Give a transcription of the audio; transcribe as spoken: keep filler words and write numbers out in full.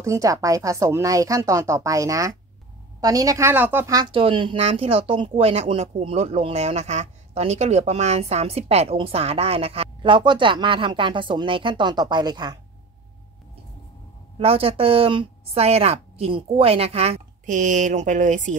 ถึงจะไปผสมในขั้นตอนต่อไปนะ ตอนนี้นะคะเราก็พักจนน้ำที่เราต้มกล้วยนะอุณหภูมิลดลงแล้วนะคะตอนนี้ก็เหลือประมาณสามสิบแปดองศาได้นะคะเราก็จะมาทำการผสมในขั้นตอนต่อไปเลยค่ะ เราจะเติมไซรัปกลิ่นกล้วยนะคะเทลงไปเลย